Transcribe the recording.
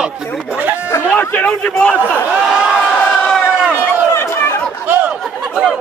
Mó cheirão de bosta!